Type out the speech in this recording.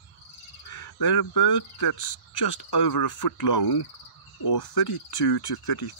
They're a bird that's just over a foot long, or 32 to 33